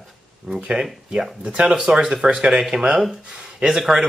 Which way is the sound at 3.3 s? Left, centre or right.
Centre.